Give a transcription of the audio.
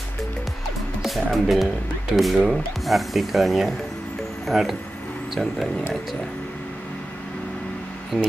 Saya ambil dulu artikelnya, contohnya aja. Ini.